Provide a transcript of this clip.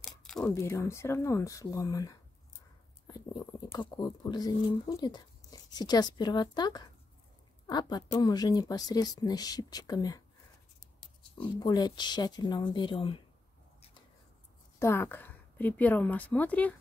Уберем, все равно он сломан. От него никакой пользы не будет. Сейчас сперва так, а потом уже непосредственно щипчиками более тщательно уберем. Так, при первом осмотре.